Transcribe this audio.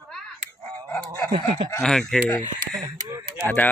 Oke. Ada.